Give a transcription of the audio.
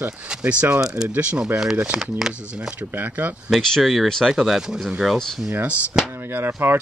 They sell an additional battery that you can use as an extra backup. Make sure you recycle that, boys and girls. Yes. And then we got our power